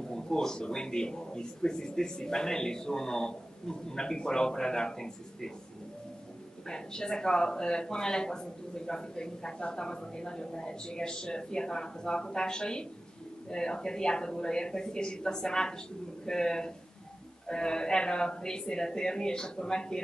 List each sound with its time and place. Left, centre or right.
0.1 s speech: centre
6.7 s speech: centre